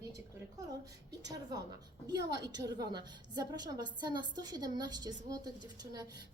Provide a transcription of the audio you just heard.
Wiecie, który kolor, i czerwona, biała i czerwona. Zapraszam Was, cena 117 zł, dziewczyny.